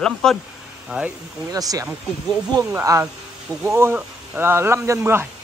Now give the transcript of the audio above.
5 phân. Đấy, có nghĩa là xẻ một cục gỗ vuông là cục gỗ là 5 x 10.